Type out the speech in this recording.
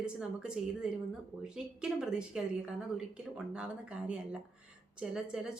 തിരിച്ച് നമുക്ക് ചെയ്തു തരുമെന്ന് ഒരിക്കലും പ്രതീക്ഷിക്കാതിരിക്കുക. കാരണം അതൊരിക്കലും ഉണ്ടാവുന്ന കാര്യമല്ല. ചില ചില.